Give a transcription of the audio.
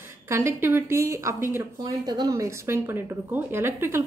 Conductivity அப்படிங்கிற பாயிண்ட்டை தான் நம்ம எக்ஸ்பிளைன் பண்ணிட்டு இருக்கோம். எலக்ட்ரிக்கல்.